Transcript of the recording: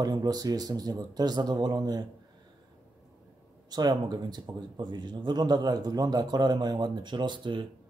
Glossy, jestem z niego też zadowolony. Co ja mogę więcej powiedzieć? No, wygląda to tak, wygląda, korale mają ładne przyrosty.